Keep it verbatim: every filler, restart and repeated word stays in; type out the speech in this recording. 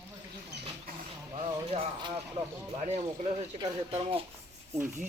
મારા હવે આ આ પેલા ભોગલાને મોકલ્યો છે શિકાર ખેતરમાં ઊંઘી.